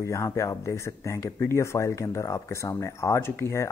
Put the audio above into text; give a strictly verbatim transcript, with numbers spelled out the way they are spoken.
यहाँ पे आप देख सकते हैं कि P D F file के अंदर आपके सामने आ चुकी है।